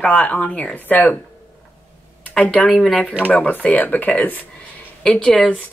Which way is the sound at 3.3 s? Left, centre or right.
Left.